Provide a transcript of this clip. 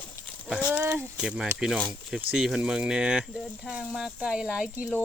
ไป เอ้ย เก็บมาให้พี่น้อง FC เพิ่นเมืองแหน่ เดินทางมาไกลหลายกิโล